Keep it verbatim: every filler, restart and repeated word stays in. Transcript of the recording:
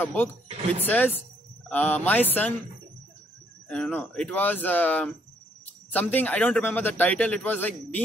A book which says, uh, my son, I don't know, it was um, something, I don't remember the title. It was like, be